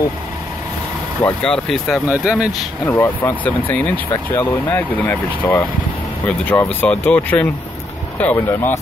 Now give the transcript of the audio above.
Right guard appears to have no damage, and a right front 17-inch factory alloy mag with an average tyre. We have the driver's side door trim, power window master.